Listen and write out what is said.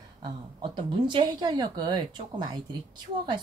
어떤 문제 해결력을 조금 아이들이 키워갈